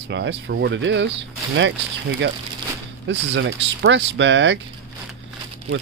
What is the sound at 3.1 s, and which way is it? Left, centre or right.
Speech, right.